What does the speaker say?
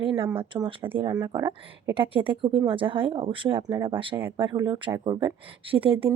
নামমাত্র মশলা দিয়ে রান্না করা। এটা খেতে খুবই মজা হয়, অবশ্যই আপনারা বাসায় একবার হলেও ট্রাই করবেন। শীতের দিনে।